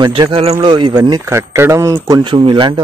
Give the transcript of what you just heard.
మధ్యకాలంలో ఇవన్నీ కట్టడం కొంచెం ఇలాంటి.